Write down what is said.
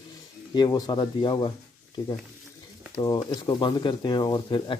ये वो सारा दिया हुआ है, ठीक है। तो इसको बंद करते हैं और फिर।